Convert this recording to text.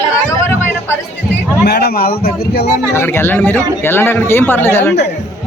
అగౌరవమైన పరిస్థితి. మేడం, వాళ్ళ దగ్గరికి వెళ్ళండి. అక్కడికి వెళ్ళండి, మీరు వెళ్ళండి అక్కడికి, ఏం పర్లేదు, వెళ్ళండి.